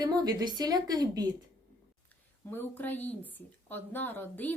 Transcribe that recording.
Від усіляких бід. Ми українці, одна родина.